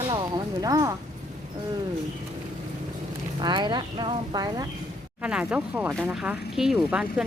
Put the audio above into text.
หล่อของมันอยู่เนาะเออ ไปละแม่อ้อมไปละ ขนาดเจ้าขอดนะคะ ที่อยู่บ้านเพื่อน